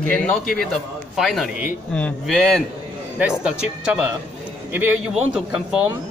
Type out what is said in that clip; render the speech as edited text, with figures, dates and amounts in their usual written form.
Cannot give it the finally, then that's the chip trouble. If you want to confirm.